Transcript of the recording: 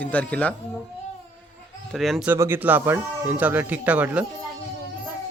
3 तारखेला. तर यांचं बघितलं आपण, यांचं आपल्याला ठीकठाक वाटलं.